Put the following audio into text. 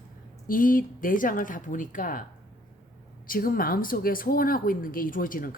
이 네 장을 다 보니까 지금 마음속에 소원하고 있는 게 이루어지는.